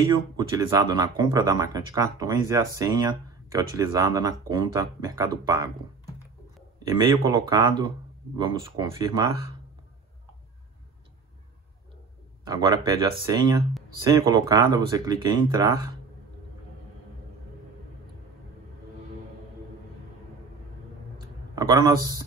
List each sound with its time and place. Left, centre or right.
0.0 s speech: centre
6.8 s speech: centre
12.4 s speech: centre
21.5 s speech: centre